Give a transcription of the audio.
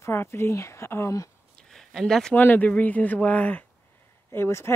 Property. And that's one of the reasons why it was